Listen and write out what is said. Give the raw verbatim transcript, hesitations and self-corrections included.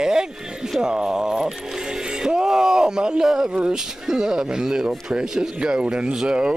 Oh, oh, my lovers, loving little precious Golden Zoe.